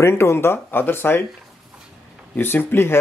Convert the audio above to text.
Print on the other side. You simply have